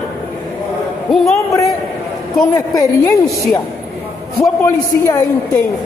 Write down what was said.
Un hombre con experiencia, fue policía en.